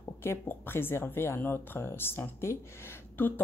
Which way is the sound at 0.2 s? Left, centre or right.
Left.